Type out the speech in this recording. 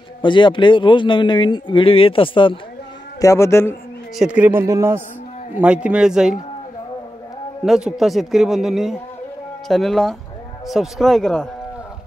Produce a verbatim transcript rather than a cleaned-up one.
म्हणजे आपले रोज नवीन नवीन व्हिडिओ येत असतात, त्याबद्दल शेतकरी बंधूंना माहिती मिळत जाईल. न चुकता शेतकरी बंधूंनी चॅनलला सबस्क्राईब करा.